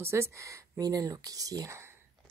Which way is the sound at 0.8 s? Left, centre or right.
Right.